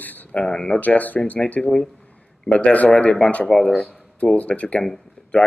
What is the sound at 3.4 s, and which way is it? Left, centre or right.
Speech, centre.